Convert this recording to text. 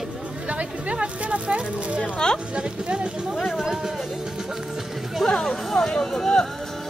Tu la récupères, Axel, après? Hein? Tu la récupères, la jument? Ouais. Wow.